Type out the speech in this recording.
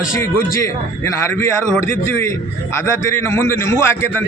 ಹಸಿ ಗುಜ್ಜಿ ನಿನ್ನ ಹರ್ಬಿ ಹರಿದು ಹೊಡೆದಿದ್ದೀವಿ. ಅದ ತಿರಿ ಇನ್ನು ಮುಂದೆ ನಿಮಗೂ ಹಾಕೈತೆ.